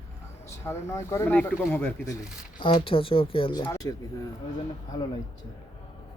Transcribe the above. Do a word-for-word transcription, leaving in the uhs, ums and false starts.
সাড়ে নয় করে। মানে একটু কম হবে আর কি তাহলে। আচ্ছা আচ্ছা, ওকে, আল্লাহ। আর কি, হ্যাঁ। ওই জন্য ভালো লাগছে।